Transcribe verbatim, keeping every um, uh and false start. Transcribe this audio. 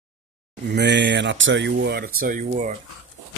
Man, I'll tell you what, I'll tell you what.